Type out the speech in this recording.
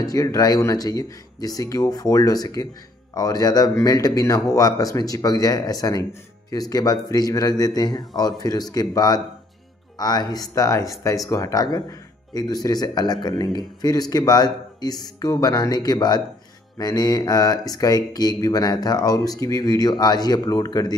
चाहिए, ड्राई होना चाहिए, जिससे कि वो फोल्ड हो सके और ज़्यादा मेल्ट भी ना हो, आपस में चिपक जाए ऐसा नहीं। फिर उसके बाद फ्रिज में रख देते हैं और फिर उसके बाद आहिस्ता आहिस्ता इसको हटाकर एक दूसरे से अलग कर लेंगे। फिर उसके बाद इसको बनाने के बाद मैंने इसका एक केक भी बनाया था और उसकी भी वीडियो आज ही अपलोड कर दी।